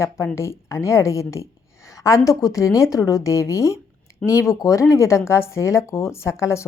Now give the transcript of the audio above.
చెప్పండి అని అడిగింది. అందుకు త్రినేత్రుడు, దేవి, నీవు కోరిన విధంగా స్త్రీలకు సకల